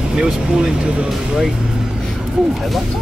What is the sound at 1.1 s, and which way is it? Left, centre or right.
Speech, centre.